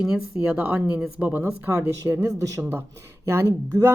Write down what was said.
Ya da anneniz, babanız, kardeşleriniz dışında. Yani güven.